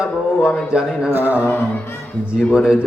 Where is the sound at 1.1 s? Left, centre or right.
Right.